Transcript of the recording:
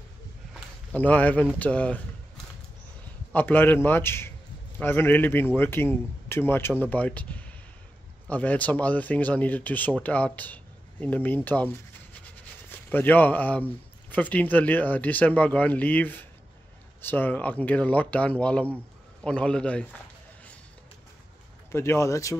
I know I haven't uploaded much. I haven't really been working too much on the boat. I've had some other things I needed to sort out in the meantime. But yeah, 15th of December I go and leave, so I can get a lot done while I'm on holiday. But yeah, that's